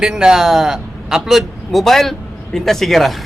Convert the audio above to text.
Then upload mobile, inta sigara.